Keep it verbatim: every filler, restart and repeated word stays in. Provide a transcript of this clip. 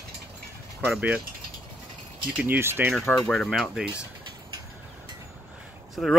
quite a bit. You can use standard hardware to mount these. So they're